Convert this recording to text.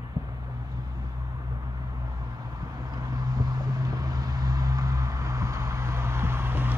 (no speech)